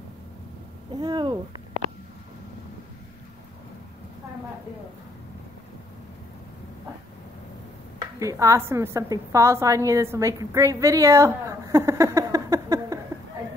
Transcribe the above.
Ew. Be awesome if something falls on you. This will make a great video. No, no.